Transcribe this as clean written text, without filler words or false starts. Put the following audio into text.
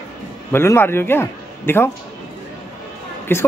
Balloon मार रही हो क्या? दिखाओ किसको।